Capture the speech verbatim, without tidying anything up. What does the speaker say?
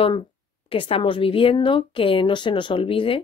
Que estamos viviendo, que no se nos olvide.